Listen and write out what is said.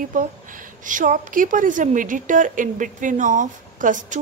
Shopkeeper is a mediator in between of customer.